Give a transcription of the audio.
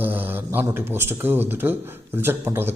400 போஸ்ட்டுக்கு வந்துட்டு ரிஜெக்ட் பண்ணுறதுக்கு.